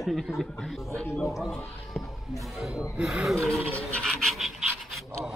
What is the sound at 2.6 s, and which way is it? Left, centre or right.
Speech, centre.